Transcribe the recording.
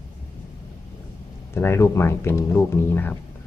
จะได้รูปใหม่เป็นรูปนี้นะครับ